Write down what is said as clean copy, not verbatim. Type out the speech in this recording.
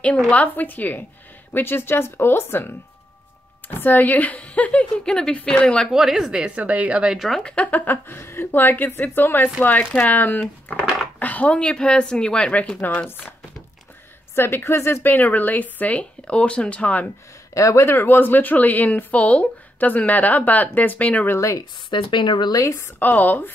In love with you, which is just awesome. So you're going to be feeling like, what is this? Are they drunk? Like it's almost like a whole new person you won't recognize. So because there's been a release, see, autumn time, whether it was literally in fall, doesn't matter, but there's been a release. There's been a release of